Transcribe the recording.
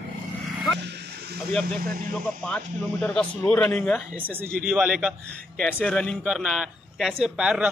अभी आप देख रहे हैं इन लोग का 5 किलोमीटर का स्लो रनिंग है। SSC GD वाले का कैसे रनिंग करना है, कैसे पैर।